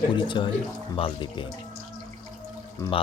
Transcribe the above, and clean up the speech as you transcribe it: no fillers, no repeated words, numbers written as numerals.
পরিচয় মালদ্বীপে।